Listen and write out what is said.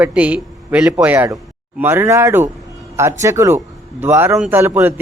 పెట్టి వెళ్ళిపోయాడు. మరునాడు అర్చకులు ద్వారం తలుపులు.